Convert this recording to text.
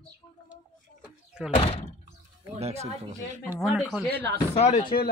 चलो। बैक से थोड़ा सा। वो ना खोलो। 6.5 लाख। 6.5।